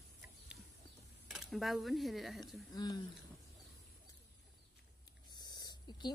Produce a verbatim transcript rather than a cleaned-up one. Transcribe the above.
बाबु पनि हेरिरहेको छु। के।